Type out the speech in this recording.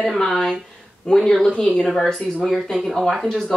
In mind when you're looking at universities, when you're thinking, oh, I can just go